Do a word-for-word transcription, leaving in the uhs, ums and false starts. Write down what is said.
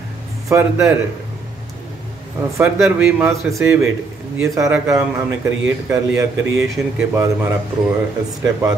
Further further we must save it। ये सारा काम हमने क्रिएट कर लिया। क्रिएशन के बाद हमारा प्रो स्टेप।